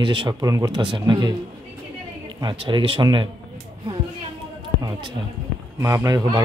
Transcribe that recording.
নিজের শখ পূরণ করতেছেন নাকি? আচ্ছা, এটা কি স্বর্ণের? আচ্ছা, মা আপনাকে খুব ভালো।